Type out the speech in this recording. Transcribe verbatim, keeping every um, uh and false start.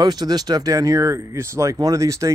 Most of this stuff down here is like one of these things.